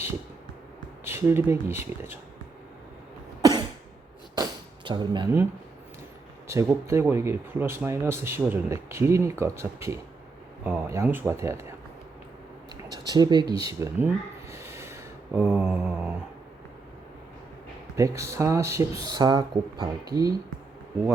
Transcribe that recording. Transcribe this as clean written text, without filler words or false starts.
10, 720이 되죠. 자, 그러면 제곱되고 이게 플러스 마이너스 씌워주는데 길이니까 어차피 양수가 돼야 돼요. 자, 720은 144 곱하기 5.